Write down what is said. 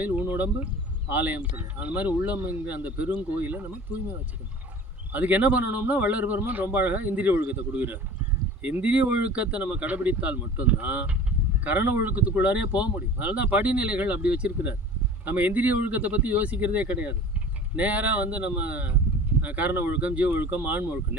உன் உடம்பு ஆலயம் சொல்லுவார். அந்த மாதிரி உள்ளம்ங்கிற அந்த பெருங்கோயிலை நம்ம தூய்மையாக வச்சுக்கணும். அதுக்கு என்ன பண்ணணும்னா வள்ளல் பெருமான் ரொம்ப அழகாக இந்திரிய ஒழுக்கத்தை கொடுக்குறார். இந்திரிய ஒழுக்கத்தை நம்ம கடைபிடித்தால் மட்டும்தான் கரண ஒழுக்கத்துக்குள்ளாரே போக முடியும். அதனால தான் படிநிலைகள் அப்படி வச்சிருக்கிறார். நம்ம இந்திரிய ஒழுக்கத்தை பற்றி யோசிக்கிறதே கிடையாது. நேராக வந்து நம்ம கரண ஒழுக்கம், ஜீவ ஒழுக்கம், ஆன்ம ஒழுக்கம்.